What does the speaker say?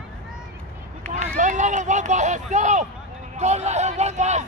Don't let her run by herself! Don't let her run by.